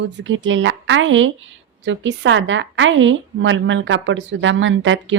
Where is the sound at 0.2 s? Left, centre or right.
Right.